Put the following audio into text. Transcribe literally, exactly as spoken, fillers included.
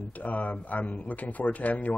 uh, I'm looking forward to having you.